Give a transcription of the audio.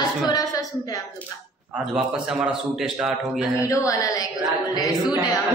थोड़ा सा शूट है हम लोग का। आज वापस से हमारा शूट स्टार्ट हो गया है। हीरो वाला लैंग्वेज बोल रहे हैं, शूट है।